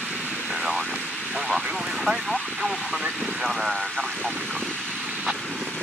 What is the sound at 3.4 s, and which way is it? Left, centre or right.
Vehicle, centre.